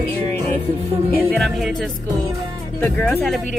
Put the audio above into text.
Airing it. And then I'm headed to school. The girls had to be there.